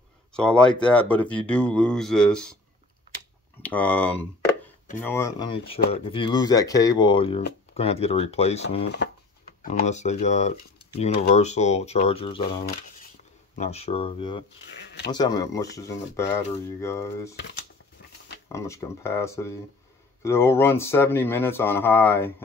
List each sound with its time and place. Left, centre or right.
0.3 s speech: centre
3.6 s speech: centre
13.6 s speech: centre
14.7 s speech: left
15.0 s speech: centre
18.5 s speech: centre